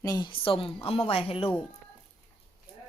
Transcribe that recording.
นี่ส้มเอามาไว้ให้ลูก